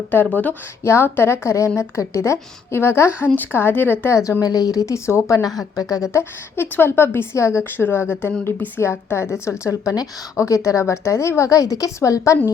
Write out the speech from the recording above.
ನೋಡ್ತಾ ಇರ್ಬೋದು ಯಾವ ಥರ ಕರೆ ಅನ್ನೋದು ಕಟ್ಟಿದೆ. ಇವಾಗ ಹಂಚು ಕಾದಿರುತ್ತೆ, ಅದ್ರ ಮೇಲೆ ಈ ರೀತಿ ಸೋಪನ್ನು ಹಾಕಬೇಕಾಗತ್ತೆ. ಇದು ಸ್ವಲ್ಪ ಬಿಸಿ ಆಗೋಕ್ಕೆ ಶುರು ಆಗುತ್ತೆ. ನೋಡಿ, ಬಿಸಿ ಆಗ್ತಾ ಇದೆ, ಸ್ವಲ್ಪ ಸ್ವಲ್ಪನೇ ಹೊಗೆ ಥರ ಬರ್ತಾ ಇದೆ. ಇವಾಗ ಇದಕ್ಕೆ ಸ್ವಲ್ಪ